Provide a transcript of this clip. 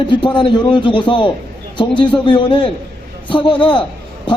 비판하는 여론을 두고서 정진석 의원은 사과나.